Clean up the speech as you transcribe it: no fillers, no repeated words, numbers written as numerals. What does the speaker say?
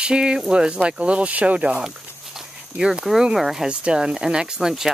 She was like a little show dog. Your groomer has done an excellent job.